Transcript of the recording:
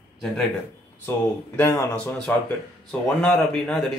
Generator. So இதான் நான் சொன்ன shortcut. So 1 R அப்படின்னா தட்